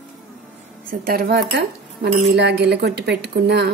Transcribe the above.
so తర్వాత మనం ఇలా గిలకొట్టి పెట్టుకున్న